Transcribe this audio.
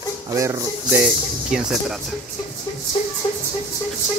A ver de quién se trata.